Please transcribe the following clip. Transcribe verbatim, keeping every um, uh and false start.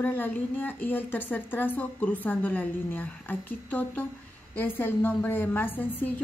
La línea y el tercer trazo cruzando la línea. Aquí Toto es el nombre más sencillo.